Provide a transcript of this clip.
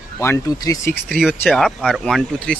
12363 হচ্ছে আপ আর 123।